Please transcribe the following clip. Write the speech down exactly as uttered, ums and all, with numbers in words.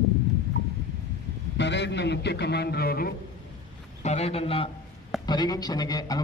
ಪರೇಡ್ನ ಮುಖ್ಯ ಕಮಾಂಡರ್ ಅವರು ಪರೇಡ್ ಅನ್ನ ಪರಿವೀಕ್ಷಣೆಗೆ.